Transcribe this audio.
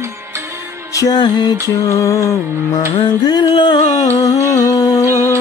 चाहे जो मांग लो।